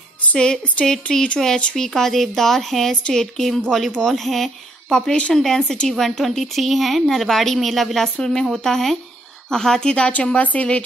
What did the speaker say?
State tree जो HP का देवदार है। State game volleyball है। पॉपुलेशन डेंसिटी 123 है। नलवाड़ी मेला बिलासपुर में होता है। हाथीदा चंबा से रिलेटेड।